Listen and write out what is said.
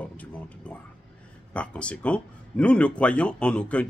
Du monde noir. Par conséquent, nous ne croyons en aucun